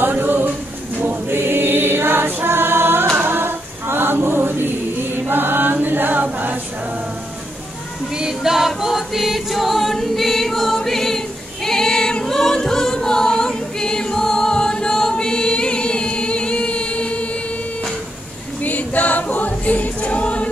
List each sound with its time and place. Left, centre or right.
0.0 s a sound: right
1.3 s choir: right
3.2 s a capella: right
6.3 s choir: right
8.2 s choir: centre; by 17.3 s left
18.6 s choir: left